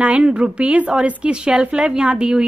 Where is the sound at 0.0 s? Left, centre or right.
Right.